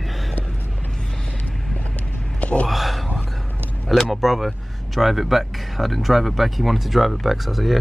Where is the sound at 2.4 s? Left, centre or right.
Left.